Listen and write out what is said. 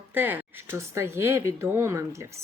Те, що стає відомим для